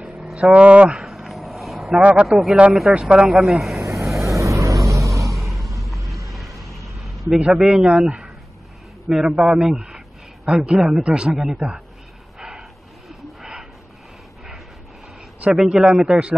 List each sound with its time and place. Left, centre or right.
0.2 s speech: right
1.0 s vehicle: centre
1.9 s speech: right
2.2 s speech: centre
2.9 s speech: right
3.3 s speech: centre
3.9 s vehicle: centre
4.2 s vehicle: right
5.2 s vehicle: centre
7.5 s speech: centre
9.1 s a man's voice: centre
12.4 s vehicle: centre
15.5 s speech: centre